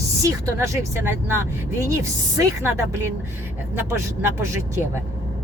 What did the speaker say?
Всі, хто нажився на війні, всіх треба, блін, на пожиттєве.